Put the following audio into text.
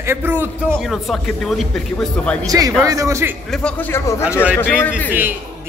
È brutto. Io non so che devo dire perché questo fa i video. Sì, fa video così, le fa così. Allora, Francesco, allora il brindisi.